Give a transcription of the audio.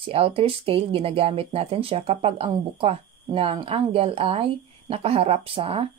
Si outer scale, ginagamit natin siya kapag ang buka ng angle ay nakaharap sa